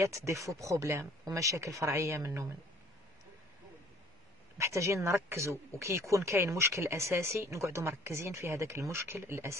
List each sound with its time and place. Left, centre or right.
0.0 s speech: right
4.6 s speech: right